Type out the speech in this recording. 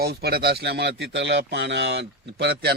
पाऊस पडत असल्यामुळे तिथलं परत त्या.